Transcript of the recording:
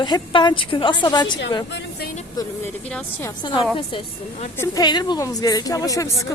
Hep ben çıkıyorum. Asla ben çıkmıyorum. Bu bölüm Zeynep bölümleri. Biraz şey yapsan Tamam. arka sessin. Arka Şimdi peynir bulmamız gerekiyor ama şöyle bir sıkıntı.